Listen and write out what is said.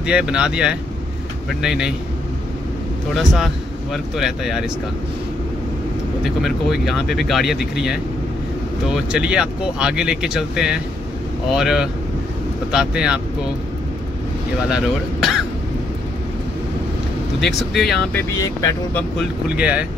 दिया है, बना दिया है, बट नहीं, थोड़ा सा वर्क तो रहता है यार इसका। तो देखो मेरे को यहाँ पे भी गाड़ियाँ दिख रही हैं, तो चलिए आपको आगे लेके चलते हैं और बताते हैं आपको ये वाला रोड। तो देख सकते हो यहाँ पे भी एक पेट्रोल पंप खुल गया है।